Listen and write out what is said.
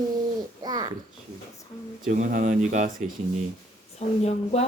그렇지. 증언하는 이가 셋이니 성령과.